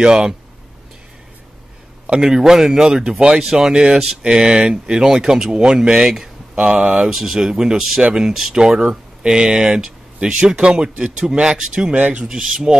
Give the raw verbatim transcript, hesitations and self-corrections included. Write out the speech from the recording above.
Um, I'm gonna be running another device on this, and it only comes with one meg. Uh, this is a Windows seven starter, and they should come with two max two megs, which is small.